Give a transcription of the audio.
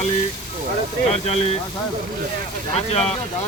440, 50.